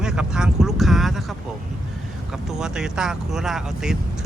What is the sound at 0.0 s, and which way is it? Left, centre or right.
Vehicle, centre.